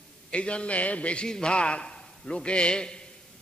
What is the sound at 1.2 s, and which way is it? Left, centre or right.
A man's voice, left.